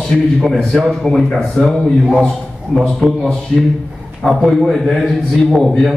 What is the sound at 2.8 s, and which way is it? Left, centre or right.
A man's voice, centre.